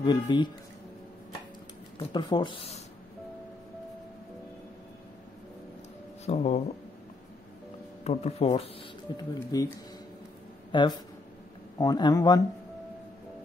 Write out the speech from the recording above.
Will be total force. So total force, it will be F on M1.